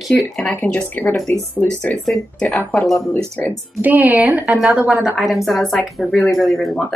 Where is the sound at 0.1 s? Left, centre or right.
Left.